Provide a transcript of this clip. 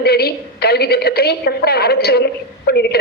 தேடி கல்வி திட்டத்தை அரசு வந்து.